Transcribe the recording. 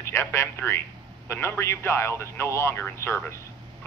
FM3. The number you've dialed is no longer in service.